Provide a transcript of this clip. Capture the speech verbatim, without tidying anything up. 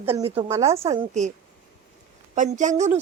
मी तुम्हाला सांगते. पंचांगानुसार.